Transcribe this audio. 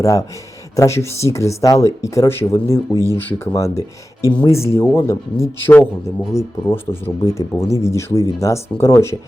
Трачу всі кристали, і, коротше, вони у іншої команди. І ми з Леоном нічого не могли просто зробити, бо вони відійшли від нас. Ну, коротше.